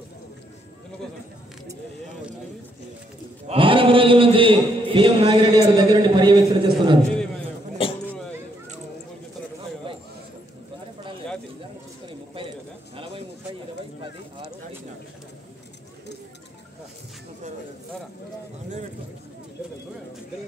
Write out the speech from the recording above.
వారం రోజుల నుంచి పిఎం నాగిరెడ్డి గారి దగ్గర నుండి పర్యవేక్షణ చేస్తున్నారు. 40, 30, 20, 10, 6, 5.